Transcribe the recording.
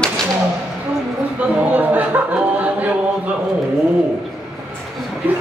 너무 보고 싶다. 너무 보고 싶다. 오.